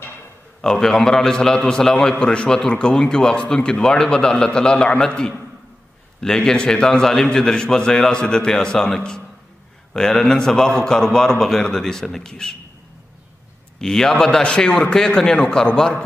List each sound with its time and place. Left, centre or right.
0.6 s a man's voice: centre
13.7 s a man's voice: centre